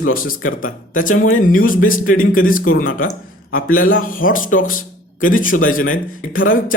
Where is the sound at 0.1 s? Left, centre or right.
Left.